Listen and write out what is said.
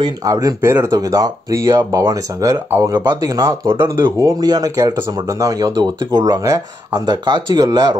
அப்படின்னு பேர் எடுத்தவங்க தான் பிரியா பவானி சங்கர். அவங்க பார்த்தீங்கன்னா தொடர்ந்து ஹோம்லியான கேரக்டர்ஸை மட்டும்தான் அவங்க வந்து ஒத்துக்கொள்வாங்க. அந்த காட்சிகளில்.